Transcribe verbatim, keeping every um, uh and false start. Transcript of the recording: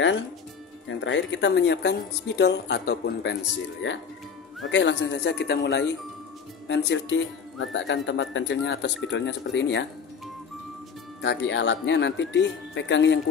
Dan yang terakhir kita menyiapkan spidol ataupun pensil ya. Oke, langsung saja kita mulai. Pensil diletakkan tempat pensilnya atau spidolnya seperti ini ya. Kaki alatnya nanti dipegang yang kuat.